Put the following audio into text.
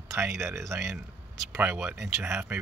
Tiny that is. I mean, it's probably what, inch and a half maybe.